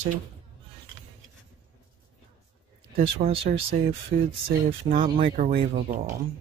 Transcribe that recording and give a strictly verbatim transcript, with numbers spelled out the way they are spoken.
Safe. Dishwasher safe, food safe, not microwavable.